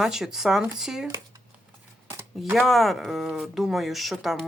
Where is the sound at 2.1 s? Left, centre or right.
Right.